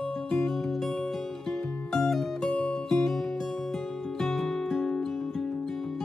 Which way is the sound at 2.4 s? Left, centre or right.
Left.